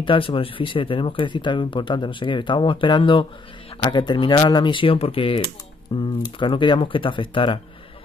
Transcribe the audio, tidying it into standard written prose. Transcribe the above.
Tal, se pone, Fise, tenemos que decirte algo importante, no sé qué. Estábamos esperando a que terminara la misión porque no queríamos que te afectara.